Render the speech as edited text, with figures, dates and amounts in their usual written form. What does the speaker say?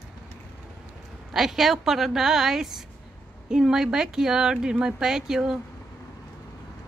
I have paradise in my backyard, in my patio.